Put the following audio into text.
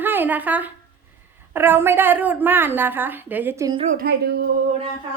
ให้นะคะ เราไม่ได้รูดม่านนะคะ เดี๋ยวจะจินรูดให้ดูนะคะ